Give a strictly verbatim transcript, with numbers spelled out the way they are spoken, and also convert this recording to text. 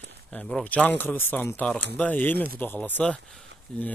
Бирок жаңы Кыргызстандын тарыхында эми, кудай кааласа.